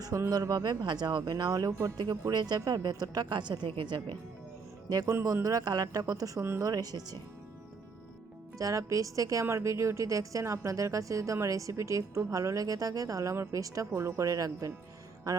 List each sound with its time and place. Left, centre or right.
0.3 s speech: right
2.3 s a woman's voice: right
2.6 s a woman's voice: right
5.0 s speech: right
6.4 s speech: right
6.7 s speech: right
8.5 s speech: right
13.9 s speech: right
14.3 s speech: right